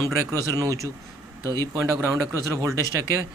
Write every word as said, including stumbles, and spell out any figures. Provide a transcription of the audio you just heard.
ଆକ୍ରସରେ ନେଉଛୁ। ତ ଏଇ ପଏଣ୍ଟ ଗ୍ରାଉଣ୍ଡ ଆକ୍ରସର ଭୋଲ୍ଟେଜଟା କେ।